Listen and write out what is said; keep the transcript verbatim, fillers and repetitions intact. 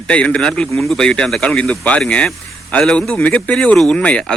இரண்டு நாட்களுக்கு முன்பு பதிவிட்ட அந்த காணொலி வந்து பாருங்க. அதுல வந்து மிகப்பெரிய ஒரு உண்மை.